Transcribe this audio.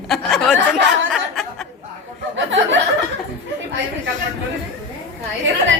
వచ్చిందా?